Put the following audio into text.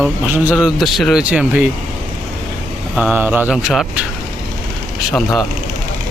ভাসানচরের উদ্দেশ্যে রয়েছে এমভি রাজহংস 8, সন্ধ্যা।